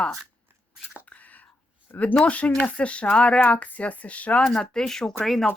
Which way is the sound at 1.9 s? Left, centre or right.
Left.